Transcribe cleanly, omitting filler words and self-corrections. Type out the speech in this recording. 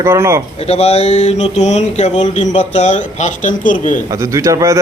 করানো। এটা ভাই নতুন, কেবল ডিম বাচ্চা ফার্স্ট টাইম করবে। আচ্ছা, দুইটার পায়ে।